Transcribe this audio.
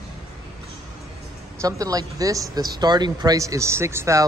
Something like this, the starting price is 6,000.